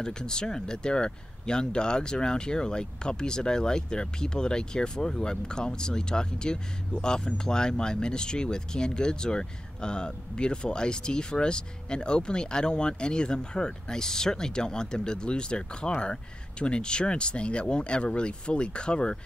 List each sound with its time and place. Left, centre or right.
0.0 s speech: centre